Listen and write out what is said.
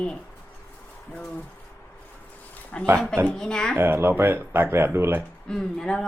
ดู อันนี้มันเป็นอย่างนี้นะ เออเราไปตากแดดดูเลย เดี๋ยวเรา